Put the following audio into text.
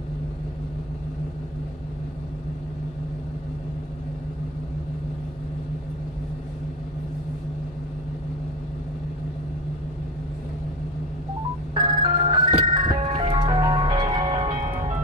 (no speech)